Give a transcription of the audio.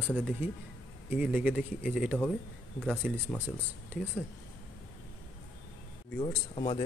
মাসেলে দেখি, এই লেগে দেখি, এই যে এটা হবে গ্রাসিলিস মাসেলস, ঠিক আছে ভিউয়ার্স। আমাদের।